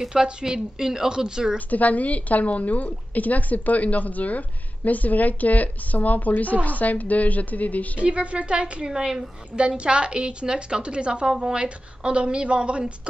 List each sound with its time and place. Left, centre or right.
0.1 s a woman's voice: centre
1.7 s a woman's voice: left
8.0 s a woman's voice: right
8.8 s a woman's voice: centre